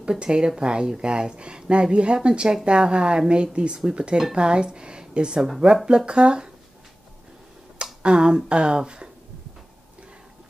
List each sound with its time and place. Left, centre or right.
0.0 s speech: centre
7.8 s speech: centre